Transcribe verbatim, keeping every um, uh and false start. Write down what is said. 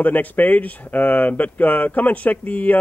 On the next page, uh, but uh, come and check the.